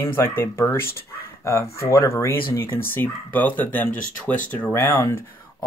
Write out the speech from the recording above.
Seems like they burst for whatever reason. You can see both of them just twisted around.